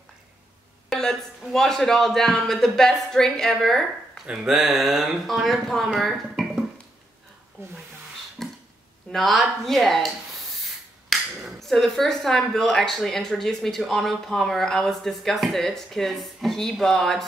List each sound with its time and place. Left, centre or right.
0.8 s speech: centre
7.6 s speech: right
8.4 s a sound: centre
9.1 s speech: centre